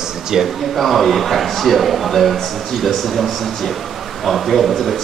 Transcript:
时间，今天刚好也感谢我们的慈济的师兄师姐，哦，给我们这个。